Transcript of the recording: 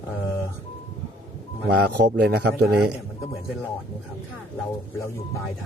มาครบเลยนะครับตัวนี้ มันก็เหมือนเป็นหลอดนะครับเราอยู่ปลายทาง